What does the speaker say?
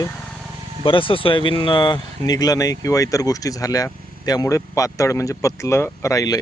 बरंचसं सोयाबीन निघलं नाही किंवा इतर गोष्टी झाल्या, त्यामुळे पातळ म्हणजे पतलं राहिलं.